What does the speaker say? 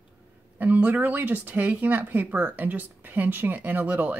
And literally just taking that paper and just pinching it in a little.